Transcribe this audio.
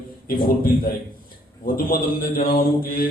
એ fulfil થાય. વધુમાં તમને જણાવવાનું કે.